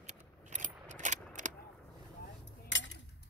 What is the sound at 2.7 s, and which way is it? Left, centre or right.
Cutlery, left.